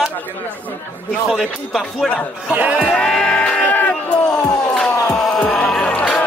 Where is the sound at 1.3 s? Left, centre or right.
Centre.